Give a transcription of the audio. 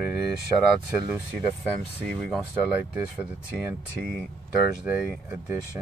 It is. Shout out to Lucy the Femcee. We gonna start like this for the TNT Thursday edition.